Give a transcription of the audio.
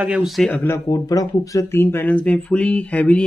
आ गया उससे अगला कोट, बड़ा खूबसूरत 3 पैनल्स में फुली हैवीली।